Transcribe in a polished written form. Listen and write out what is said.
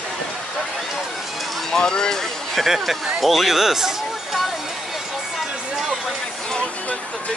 Moderate. Oh, look at this.